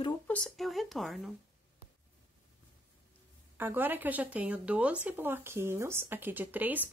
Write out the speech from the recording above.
Grupos, eu retorno. Agora que eu já tenho 12 bloquinhos aqui de 3